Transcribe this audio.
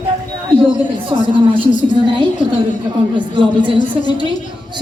ഈ യോഗത്തിൽ സ്വാഗതം ആശംസിക്കുന്നതിനായി ക്രൈസ്തവ കോൺഗ്രസ് global general secretary.